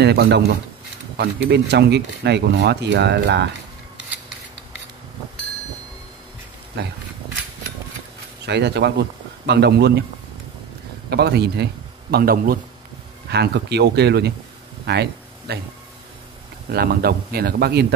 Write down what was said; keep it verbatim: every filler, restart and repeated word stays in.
Này bằng đồng rồi. Còn cái bên trong cái cục này của nó thì là này, xoáy ra cho bác luôn, bằng đồng luôn nhé. Các bác có thể nhìn thấy bằng đồng luôn, hàng cực kỳ ok luôn nhé. Đấy, đây là bằng đồng nên là các bác yên tâm.